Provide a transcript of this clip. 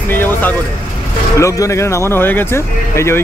নিয়ে যাবো সাগরে। লোকজন এখানে নামানো হয়ে গেছে। এই যে ওই।